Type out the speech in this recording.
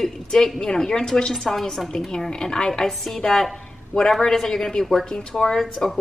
You know, your intuition is telling you something here, and I see that whatever it is that you're going to be working towards, or